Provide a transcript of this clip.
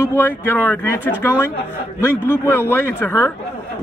Boy, get our advantage going. Link Blue Boy away into her.